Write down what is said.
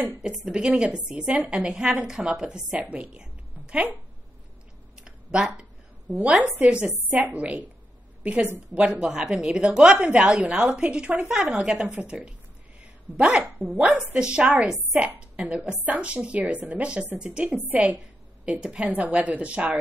It's the beginning of the season, and they haven't come up with a set rate yet, okay? But once there's a set rate, because what will happen, maybe they'll go up in value and I'll have paid you 25 and I'll get them for 30. But once the Shaar is set, and the assumption here is in the Mishnah, since it didn't say it depends on whether the Shaar